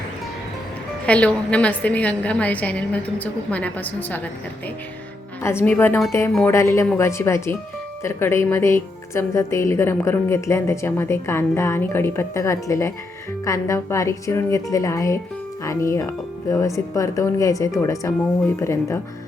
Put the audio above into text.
Hello, नमस्ते. मी गंगा. माझ्या चॅनलमध्ये तुमचं खूप मनापासून स्वागत करते. आज मी बनवते मोड आलेल्या मुगाची भाजी. तर कढईमध्ये एक चमचा तेल गरम करून घेतलं आहे आणि त्याच्यामध्ये कांदा आणि कढीपत्ता घातलेला आहे. कांदा बारीक चिरून घेतलेला आहे आणि व्यवस्थित परतवून घ्यायचं आहे थोडासा मऊ होईपर्यंत.